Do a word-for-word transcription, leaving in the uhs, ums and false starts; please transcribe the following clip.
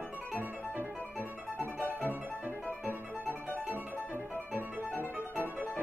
(no speech)